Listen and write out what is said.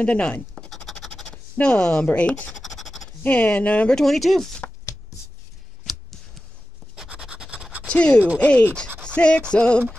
A 9. Number 8. And number 22. 2, 8, 6,